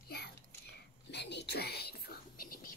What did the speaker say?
Yeah, mini train for mini me.